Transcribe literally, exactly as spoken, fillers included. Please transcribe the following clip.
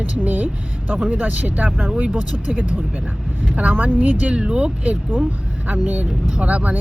নেই, তখন কিন্তু আর সেটা আপনার ওই বছর থেকে ধরবে না। কারণ আমার নিজের লোক এরকম আপনার ধরা মানে।